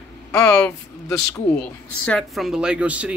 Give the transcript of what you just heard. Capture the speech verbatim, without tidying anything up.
of the school set from the Lego City.